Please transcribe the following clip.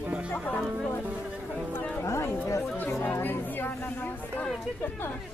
Ai,